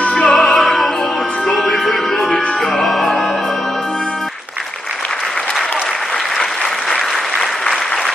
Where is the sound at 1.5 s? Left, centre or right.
Centre.